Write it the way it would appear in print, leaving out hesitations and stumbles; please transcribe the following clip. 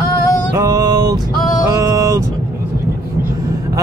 Old. Old. Old.